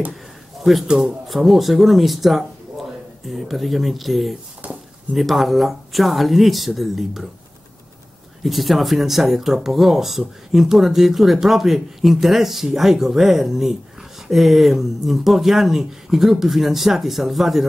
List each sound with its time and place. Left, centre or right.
1.2 s speech: centre
4.6 s a sound: right
5.1 s speech: centre
8.5 s speech: centre